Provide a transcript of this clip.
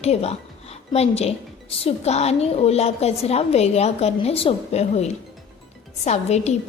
ठेवा, म्हणजे सुका आणि ओला कचरा वेगळा करणे सोपे होईल. सहावे टीप.